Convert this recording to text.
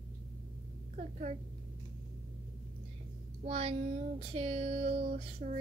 Code card. 1, 2, 3.